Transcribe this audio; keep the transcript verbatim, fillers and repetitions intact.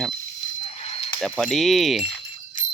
ครับ แต่พอดี